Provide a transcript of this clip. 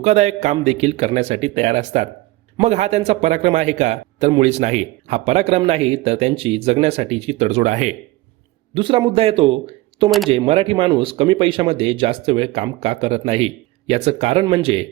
धोकादायक काम देखील करण्यासाठी तयार असतात. मग हा त्यांचा पराक्रम आहे का? तर मुळीच नाही. हा पराक्रम नाही, तर त्यांची जगण्यासाठीची तडजोड आहे. दुसरा मुद्दा येतो तो म्हणजे मराठी माणूस कमी पैशामध्ये जास्त वेळ काम का करत नाही? याचं कारण म्हणजे.